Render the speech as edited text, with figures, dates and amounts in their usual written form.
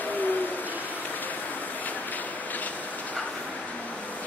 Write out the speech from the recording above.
(no speech)